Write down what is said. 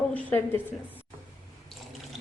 Oluşturabilirsiniz.